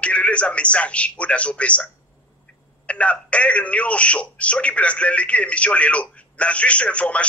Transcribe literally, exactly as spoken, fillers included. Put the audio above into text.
Kelelo eza message oyo nazopesa na heure nyonso. Soki mpe naleki émission lelo, nazwi so information.